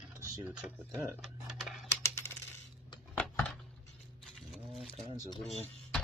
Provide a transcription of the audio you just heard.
To see what's up with that. All kinds of little.